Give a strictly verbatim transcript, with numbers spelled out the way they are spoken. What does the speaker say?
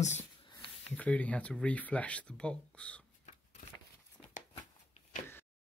Including how to reflash the box.